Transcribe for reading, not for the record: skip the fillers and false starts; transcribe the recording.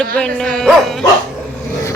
Bene.